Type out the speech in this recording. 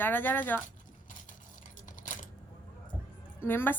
যারা যারা মেম্বার।